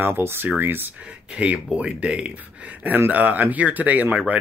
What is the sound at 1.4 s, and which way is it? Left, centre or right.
Speech, centre.